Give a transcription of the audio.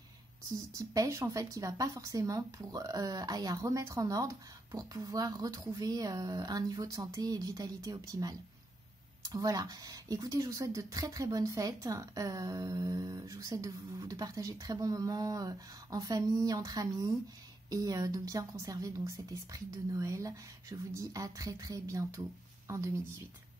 qui pêche en fait, qui va pas forcément pour à remettre en ordre pour pouvoir retrouver un niveau de santé et de vitalité optimal. Voilà, écoutez, je vous souhaite de très très bonnes fêtes, je vous souhaite de partager de très bons moments en famille, entre amis, et de bien conserver donc cet esprit de Noël. Je vous dis à très très bientôt en 2018.